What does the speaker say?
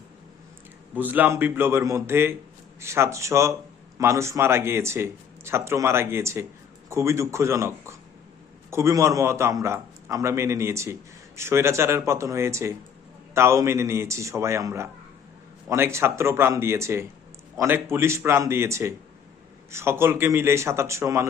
বুঝলাম বিপ্লবের মধ্যে 700 মানুষ মারা গিয়েছে, ছাত্র মারা গিয়েছে, খুবই দুঃখজনক, খুবই মর্মাহত। আমরা মেনে নিয়েছি। স্বৈরাচারের পতন হয়েছে, তাও মেনে নিয়েছি সবাই আমরা। অনেক ছাত্র প্রাণ দিয়েছে, অনেক পুলিশ প্রাণ দিয়েছে, সকলকে মিলে 700-800 মানুষ।